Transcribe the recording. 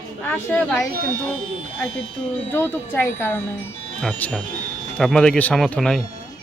আসে ভাই, কিন্তু আর কি একটু যৌতুক চাই কারণে। আচ্ছা, তো আপনাদের কি সামর্থ্য নাই?